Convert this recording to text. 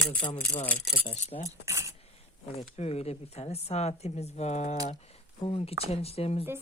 Rızamız var arkadaşlar. Evet, böyle bir tane saatimiz var. Bugünkü challenge'lerimiz.